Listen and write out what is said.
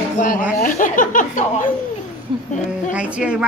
นี่นะ สอน เออใครเชื่อว่า